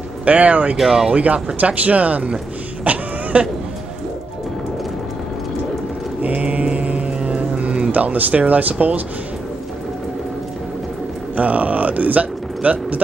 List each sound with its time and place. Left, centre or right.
0.2 s speech: right
0.7 s speech: centre
1.1 s speech: right
2.8 s vehicle: right
6.2 s mantra: right
11.3 s speech: right